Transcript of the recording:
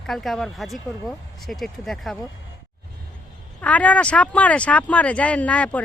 কালকে আবার ভাজি করব, সেটা একটু দেখাবো। আরে ওরা সাপ মারে, সাপ মারে, যায় না পরে।